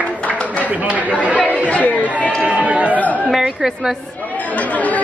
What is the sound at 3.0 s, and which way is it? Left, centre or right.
Speech, left.